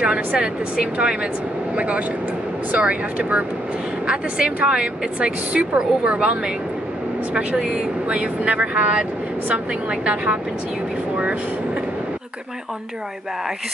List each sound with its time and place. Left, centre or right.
0.3 s a woman's voice: right
7.5 s speech: centre
8.1 s a woman's voice: right